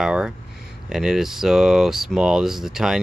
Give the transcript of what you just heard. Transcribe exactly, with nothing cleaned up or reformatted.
And it is so small. This is the tiny.